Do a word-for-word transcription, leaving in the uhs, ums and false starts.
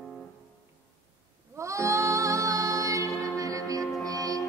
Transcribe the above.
Voi, je vais le meeting.